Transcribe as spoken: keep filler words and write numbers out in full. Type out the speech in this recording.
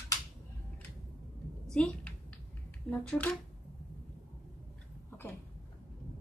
See? No trigger? Okay.